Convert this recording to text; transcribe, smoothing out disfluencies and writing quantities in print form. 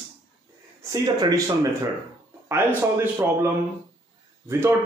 See the traditional method. I'll solve this problem without